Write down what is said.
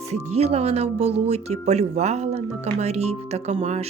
Сиділа вона в болоті, полювала на комарів та комашок.